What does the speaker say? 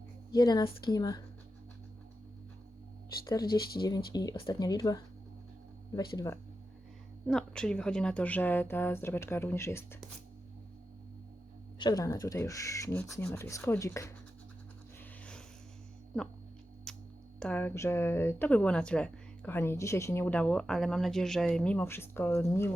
Jedenastki nie ma. 49 i ostatnia liczba 22. No, czyli wychodzi na to, że ta zdrapeczka również jest przegrana. Tutaj już nic nie ma, tu jest kodzik. No, także to by było na tyle. Kochani, dzisiaj się nie udało, ale mam nadzieję, że mimo wszystko miło.